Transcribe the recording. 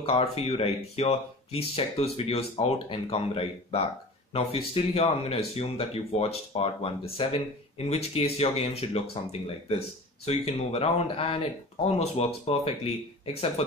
Card for you right here. Please check those videos out and come right back. Now, if you're still here, I'm going to assume that you've watched part 1 to 7, in which case your game should look something like this. So you can move around and it almost works perfectly, except for